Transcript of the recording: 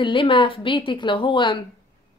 سلمة في بيتك، لو هو.